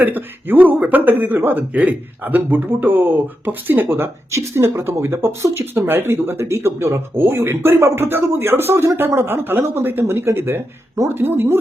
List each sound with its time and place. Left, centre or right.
0.0 s speech: right